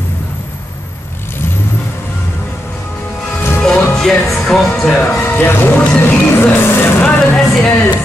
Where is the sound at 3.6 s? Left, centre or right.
Centre.